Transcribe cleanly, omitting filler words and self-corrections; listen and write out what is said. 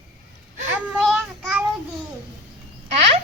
আমি কালো দিন। হ্যাঁ।